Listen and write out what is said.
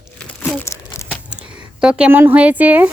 তো কেমন হয়েছে?